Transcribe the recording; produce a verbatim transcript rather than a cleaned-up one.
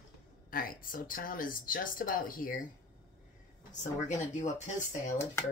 All right, so Tom is just about here. So we're gonna do up his salad for